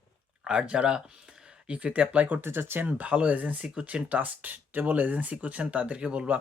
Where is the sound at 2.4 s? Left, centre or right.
Right.